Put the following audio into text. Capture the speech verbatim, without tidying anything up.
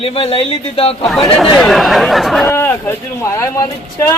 મેં લઈ લીધી તો ખબર નહીં. ખજૂર મારા માલિક છે.